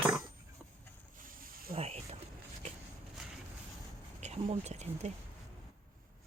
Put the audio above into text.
이 아이도 이렇게 한 몸짜리인데.